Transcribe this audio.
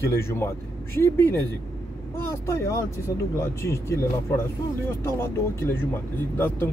Kg jumate. Și e bine, zic. Asta e, alții se duc la 5 kg la Floarea Soarelui, eu stau la 2 kg jumate. Zic, dar stăm.